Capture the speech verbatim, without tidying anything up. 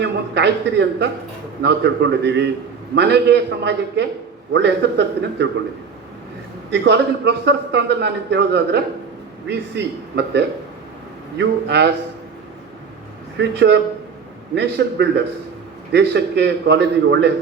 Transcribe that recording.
ಮುಂದೆ ಕಾಯ್ತೀರಿ ಅಂತ ನಾವು ತಿಳ್ಕೊಂಡಿದ್ದೀವಿ. ಮನೆಗೆ, ಸಮಾಜಕ್ಕೆ ಒಳ್ಳೆ ಹೆಸರು ತರ್ತೀನಿ ಅಂತ ತಿಳ್ಕೊಂಡಿದ್ದೀವಿ. ಈ ಕಾಲೇಜಿನ ಪ್ರೊಫೆಸರ್ ಸ್ಥಾನದಲ್ಲಿ ನಾನು ಅಂತ ಹೇಳೋದಾದರೆ, ವಿ ಸಿ ಮತ್ತು you as future nation builders, ದೇಶಕ್ಕೆ, ಕಾಲೇಜಿಗೆ ಒಳ್ಳೆ ಹೆಸರು.